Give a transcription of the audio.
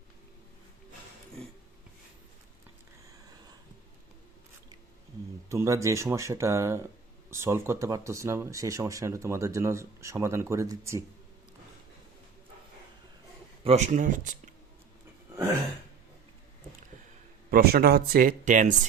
তোমরা যে সমস্যাটা সলভ করতে পারতেছ না, সেই সমস্যাটা তোমাদের জন্য সমাধান করে দিচ্ছি। প্রশ্নটা হচ্ছে tan.